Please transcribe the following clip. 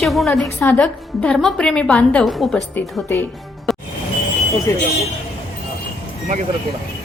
अधिक साधक, धर्मप्रेमी बांधव उपस्थित होते. मागे सर थोडा.